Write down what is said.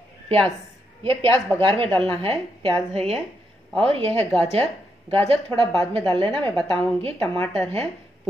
प्याज, ये प्याज बघार में डालना है, प्याज है ये। और यह है गाजर, गाजर थोड़ा बाद में डाल लेना, मैं बताऊंगी। टमाटर है।